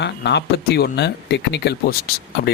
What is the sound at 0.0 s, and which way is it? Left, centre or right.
Speech, left.